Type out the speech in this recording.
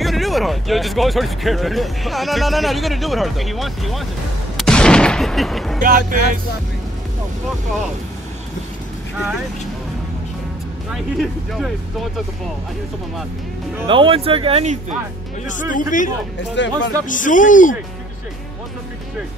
You're going to do it hard. Yo, just go as hard as you can, ready? No, no, no, no, no. You're going to do it hard, though. He wants it. He wants it. Got this. Oh, fuck off. All right. Right here. Yo. Someone took the ball. I hear someone laughing. No one took anything. Right. Are you stupid? It's there in front of you. Shoot! Kick it straight. One step, kick it straight.